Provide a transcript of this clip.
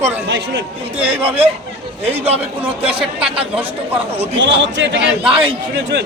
করেন, কিন্তু এইভাবে কোনো দেশের টাকা নষ্ট করার অধিকার নাই। শুনেন।